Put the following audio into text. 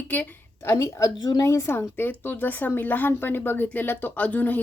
ठीक आहे. आणि अजूनही सांगते, तो जसा मी लहानपणी बघितलेला तो अजूनही.